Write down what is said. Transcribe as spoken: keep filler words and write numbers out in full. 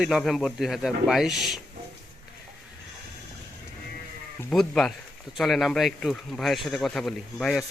November দুই হাজার বাইশ বুধবার। তো চলেন আমরা একটু ভাইয়ের সাথে কথা বলি। ভাই।